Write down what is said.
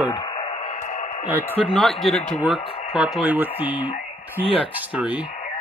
I could not get it to work properly with the PX3.